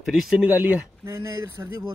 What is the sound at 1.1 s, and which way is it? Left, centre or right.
Speech, right.